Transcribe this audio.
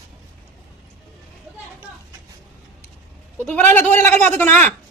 কত বড় হলে দৌড়ে লাগাল পাওয়া যেত না।